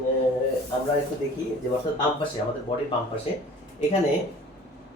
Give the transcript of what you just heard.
আমরা একটু দেখি যে অর্থাৎ বাম পাশে, আমাদের বডির বাম পাশে এখানে।